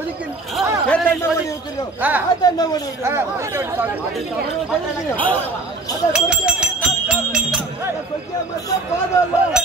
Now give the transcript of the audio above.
பாதம்.